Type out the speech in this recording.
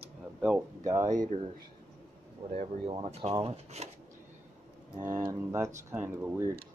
A belt guide or whatever you want to call it. And that's kind of a weird